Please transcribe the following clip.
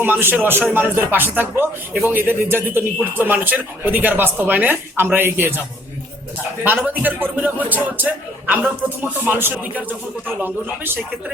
মানুষের অসহায় মানুষদের পাশে থাকবো এবং এদের নির্যাতিত নিপীড়িত মানুষের অধিকার বাস্তবায়নে আমরা এগিয়ে যাব। মানবাধিকার কর্মীরা হচ্ছে আমরা প্রথমত মানুষের অধিকার যখন কোথাও লঙ্ঘন হবে সেক্ষেত্রে।